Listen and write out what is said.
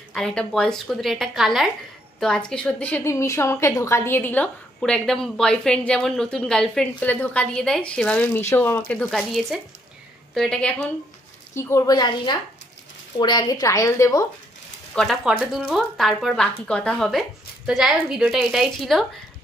আর একটা বয়স্কদের একটা কালার। তো আজকে সত্যি সত্যি মিশো আমাকে ধোকা দিয়ে দিল, পুরো একদম বয়ফ্রেন্ড যেমন নতুন গার্লফ্রেন্ড পেলে ধোকা দিয়ে দেয়, সেভাবে মিশোও আমাকে ধোকা দিয়েছে। তো এটাকে এখন কি করব জানি না, পরে আগে ট্রায়াল দেবো, কটা ফটো তুলবো, তারপর বাকি কথা হবে। তো যাই হোক, ভিডিওটা এটাই ছিল।